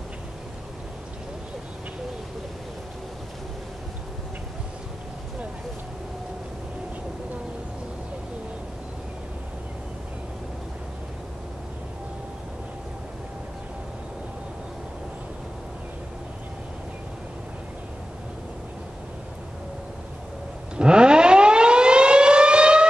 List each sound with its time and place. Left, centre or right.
20.7 s civil defense siren: right